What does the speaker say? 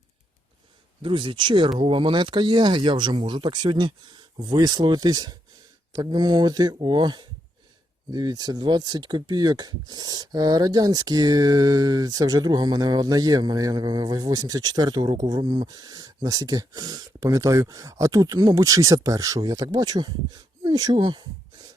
Друзі, чергова монетка є. Я вже можу так сьогодні висловитись, так би мовити. О, дивіться, 20 копійок. Радянські, це вже друга в мене одна є, в мене, я, напевно, 84-го року, наскільки пам'ятаю. А тут, мабуть, 61-го, я так бачу. Ну нічого.